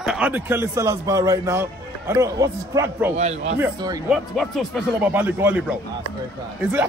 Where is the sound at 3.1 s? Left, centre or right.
Right.